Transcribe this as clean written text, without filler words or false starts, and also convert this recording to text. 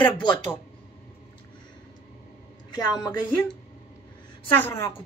Работу. Я в магазин, сахар.